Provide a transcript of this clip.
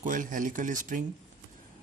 Coil helical spring.